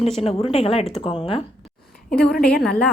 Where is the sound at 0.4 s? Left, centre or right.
Left.